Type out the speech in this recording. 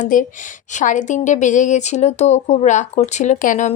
আমাদের 3:30 বেজে গেছিলো, তো ও খুব রাগ করছিল কেন আমি।